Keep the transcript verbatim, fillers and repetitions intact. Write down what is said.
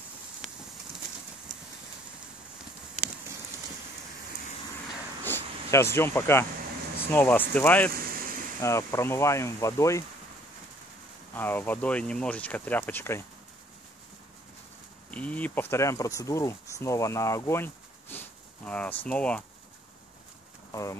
Сейчас ждем, пока снова остывает. Промываем водой. Водой немножечко тряпочкой. И повторяем процедуру снова на огонь. Снова.